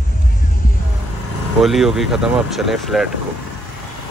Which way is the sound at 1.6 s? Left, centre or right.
Centre.